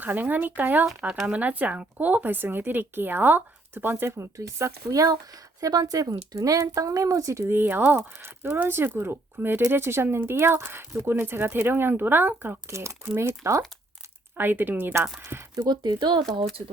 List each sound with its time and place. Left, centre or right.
0.0 s speech: right
4.4 s speech: right
14.3 s speech: right
15.6 s speech: right